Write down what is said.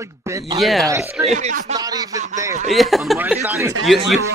Yeah. On my screen, it's not even there. Yeah. On my screen, You.